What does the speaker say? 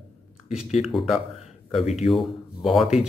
State quota का video बहुत ही।